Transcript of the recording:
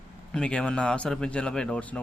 మీకు ఏమన్నా ఆసరా పింఛన్లపై డౌట్స్ ఉన్నా.